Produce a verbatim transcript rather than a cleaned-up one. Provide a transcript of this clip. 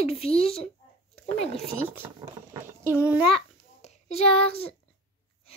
Edwige, très magnifique. Et on a Georges.